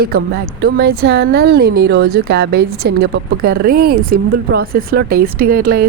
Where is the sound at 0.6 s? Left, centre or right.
Right.